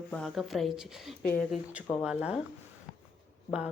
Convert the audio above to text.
బాగా ఫ్రై వేగించుకోవాలా. బాగా.